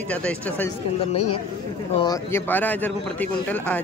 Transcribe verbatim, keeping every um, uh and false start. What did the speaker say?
ज़्यादा extra size के अंदर नहीं है। और ये बारह हज़ार रुपये प्रति क्विंटल आज।